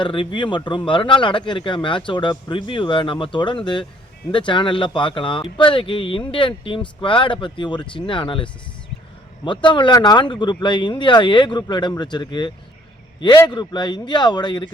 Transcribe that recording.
Review மற்றும் மறுநாள் நடக்க இருக்க மேட்சோட ப்ரிவ்யூவை நம்ம தொடர்ந்து இந்த சேனலில் பார்க்கலாம். இப்போதைக்கு இந்தியன் டீம் ஸ்குவாடை பற்றி ஒரு சின்ன அனாலிசிஸ். மொத்தமுள்ள 4 குரூப்பில் இந்தியா ஏ குரூப்பில் இடம் பிடிச்சிருக்கு. ஏ குரூப்பில் இந்தியாவோட இருக்கிற